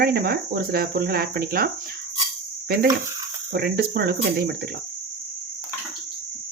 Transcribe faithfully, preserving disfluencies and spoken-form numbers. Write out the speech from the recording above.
முன்னாடி நம்ம ஒரு சில பொருள்களை ஆட் பண்ணிக்கலாம். வெந்தயம் ஒரு ரெண்டு ஸ்பூன் அளவுக்கு வெந்தயம் எடுத்துக்கலாம்.